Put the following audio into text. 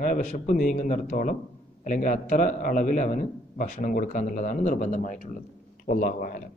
അങ്ങനെ വിശപ്പ് നീങ്ങുന്നിടത്തോളം അല്ലെങ്കിൽ അത്ര അളവിൽ അവന് ഭക്ഷണം കൊടുക്കുക എന്നുള്ളതാണ് നിർബന്ധമായിട്ടുള്ളത്. വല്ലാഹു അഅലം.